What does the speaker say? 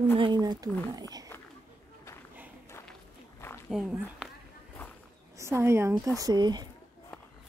Tunay na tunay. Ayan. Sayang kasi.